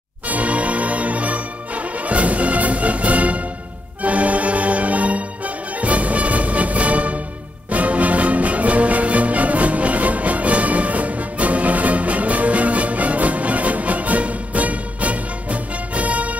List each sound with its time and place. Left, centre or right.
0.3 s music: right